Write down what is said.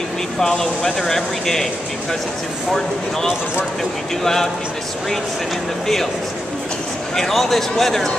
We follow weather every day because it's important in all the work that we do out in the streets and in the fields. And all this weather